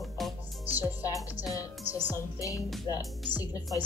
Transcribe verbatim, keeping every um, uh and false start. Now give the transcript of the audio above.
Of surfactant to something that signifies.